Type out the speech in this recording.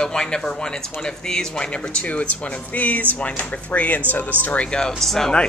Wine number one, it's one of these. Wine number two, it's one of these. Wine number three, and so the story goes. So